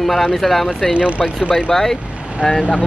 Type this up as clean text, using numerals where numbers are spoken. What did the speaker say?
Maraming salamat sa inyong pagsubaybay. And ako